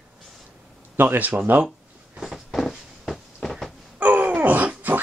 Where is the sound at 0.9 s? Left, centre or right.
Right.